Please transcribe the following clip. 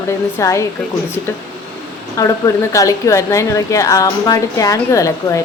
അവിടെ നിന്ന് ചായയൊക്കെ കുടിച്ചിട്ട് അവിടെ പോയിരുന്ന് കളിക്കുമായിരുന്നു. അതിനിടയ്ക്ക് അമ്പാടി ടാങ്ക് കലക്കുമായിരുന്നു.